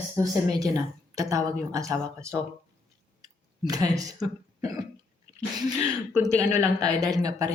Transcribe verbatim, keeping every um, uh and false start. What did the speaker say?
Dose media na, tatawag yung asawa ko. So, guys, kunting ano lang tayo dahil nga pare.